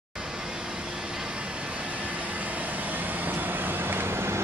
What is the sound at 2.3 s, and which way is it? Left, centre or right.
Vehicle, right.